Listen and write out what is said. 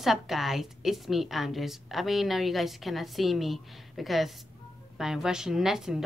What's up, guys? It's me, Andres. I mean, now you guys cannot see me because my Russian nesting.